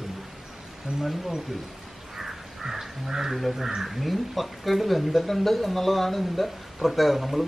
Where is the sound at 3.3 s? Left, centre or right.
Centre.